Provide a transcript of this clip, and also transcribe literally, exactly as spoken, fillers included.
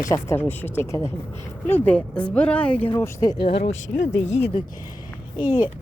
Зараз скажу, що тільки люди збирають гроші, гроші, люди їдуть. І.